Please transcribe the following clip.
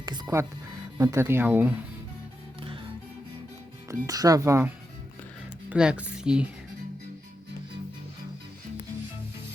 Taki skład materiału drzewa, pleksji.